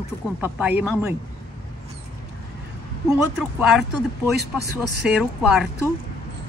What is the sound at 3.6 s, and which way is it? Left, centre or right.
Speech, centre.